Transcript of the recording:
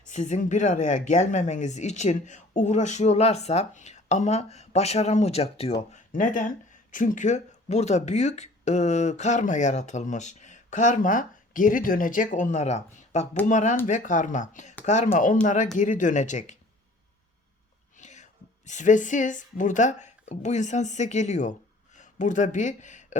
Sizin bir araya gelmemeniz için uğraşıyorlarsa ama başaramayacak diyor. Neden? Çünkü burada büyük karma yaratılmış. Karma geri dönecek onlara. Bak, bumerang ve karma. Karma onlara geri dönecek. Ve siz burada, bu insan size geliyor. Burada bir